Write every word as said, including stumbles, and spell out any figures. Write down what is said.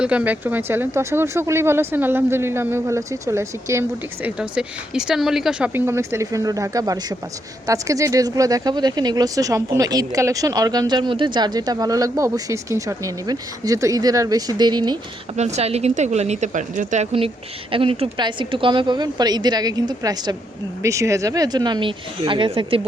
Welcome back to my channel. তো আশা করি সকলেই ভালো আছেন। আলহামদুলিল্লাহ, আমিও ভালো আছি। চলে আসি K M boutiques. এটা হচ্ছে eastern Mallika shopping complex, elephant road, Dhaka বারোশো পাঁচ। তো আজকে যে ড্রেসগুলো দেখাবো, দেখেন, এগুলো হচ্ছে সম্পূর্ণ ঈদ কালেকশন অর্গানজার মধ্যে। যার যেটা ভালো লাগবে অবশ্যই স্ক্রিনশট নিয়ে নেবেন। যেহেতু ঈদের আর বেশি দেরি নেই, আপনারা চাইলে কিন্তু এগুলো নিতে পারেন। যেহেতু এখন এখন একটু প্রাইস একটু কমে পাবেন, পরে ঈদের আগে কিন্তু প্রাইসটা বেশি হয়ে যাবে। এর জন্য আমি আগে থাকতে।